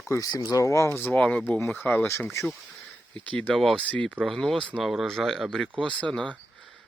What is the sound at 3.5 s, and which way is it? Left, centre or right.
Speech, centre.